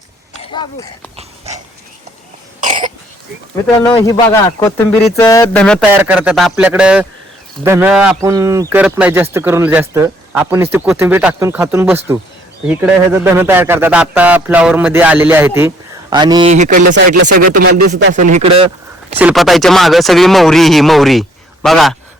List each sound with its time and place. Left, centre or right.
0.5 s speech: centre
2.6 s cough: right
3.8 s speech: centre
19.2 s speech: centre